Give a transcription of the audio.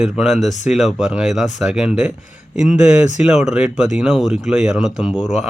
இருப்பேன்னா இந்த சீலாவை பாருங்கள், இதுதான் செகண்டு. இந்த சீலாவோட ரேட் பார்த்தீங்கன்னா ஒரு கிலோ 250 ரூபா.